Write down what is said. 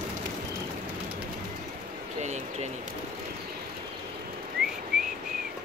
Training training.